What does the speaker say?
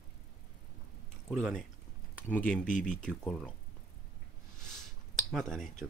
これがね、無限 BBQ コンロ。またね、ちょっ